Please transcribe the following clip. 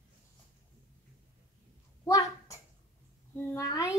What? 9.